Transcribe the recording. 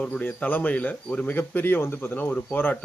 அவர்களுடைய தலைமையில ஒரு மிகப்பெரிய வந்து பார்த்தீங்கன்னா ஒரு போராட்டம்.